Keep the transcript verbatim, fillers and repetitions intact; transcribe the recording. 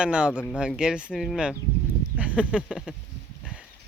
Tane aldım ben. Gerisini bilmem.